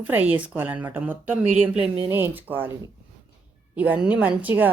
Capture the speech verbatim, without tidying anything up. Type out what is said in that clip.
Fry చేసుకోవాలన్నమాట. మొత్తం medium flame మీదనే వేయించుకోవాలి ఇవి. ఇవన్నీ మంచిగా.